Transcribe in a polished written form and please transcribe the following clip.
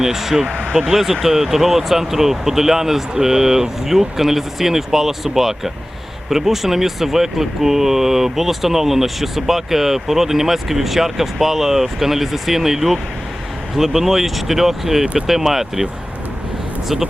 Що поблизу торгового центру Подоляни в люк каналізаційний впала собака. Прибувши на місце виклику, було встановлено, що собака породи німецька вівчарка впала в каналізаційний люк глибиною 4-5 метрів. За